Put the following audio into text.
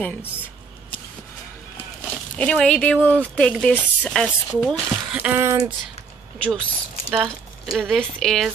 Anyway, they will take this at school. And juice. This is